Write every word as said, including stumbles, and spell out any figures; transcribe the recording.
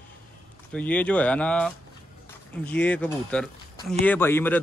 तो ये जो है ना ये कबूतर, ये भाई मेरे।